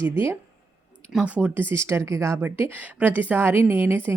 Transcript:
ఇది మా ఫోర్త్ సిస్టర్కి కాబట్టి ప్రతిసారి నేనే.